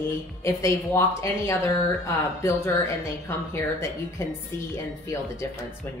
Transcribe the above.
If they've walked any other builder and they come here, that you can see and feel the difference when